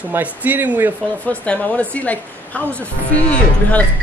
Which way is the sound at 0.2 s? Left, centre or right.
Right.